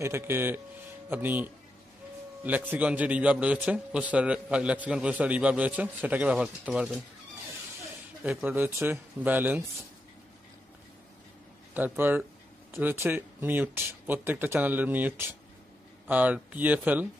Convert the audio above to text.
এটাকে আপনি লেক্সিকন যে রিভার্ব রয়েছে, processor lexicon processor reverb রয়েছে, সেটাকে ব্যবহার করতে পারবেন। এরপর রয়েছে ব্যালেন্স, তারপর রয়েছে মিউট, প্রত্যেকটা চ্যানেলের মিউট, আর পিএফএল।